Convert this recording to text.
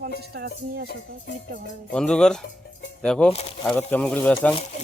50 টাকা নিয়ে আসো তো, ক্লিপটা ঘরে। বন্ধুগণ দেখো আগত কেমন করে বেসাং।